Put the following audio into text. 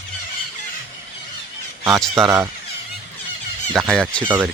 আজ তারা দেখা যাচ্ছে তাদের।